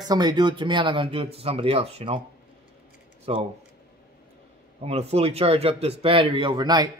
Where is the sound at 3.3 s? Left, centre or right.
Right.